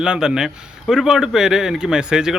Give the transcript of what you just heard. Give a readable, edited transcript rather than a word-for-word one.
തന്നെ ഒരുപാട് പേര് എനിക്ക് മെസ്സേജുകൾ